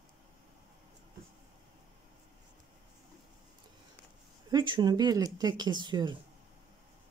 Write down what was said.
Üçünü birlikte kesiyorum.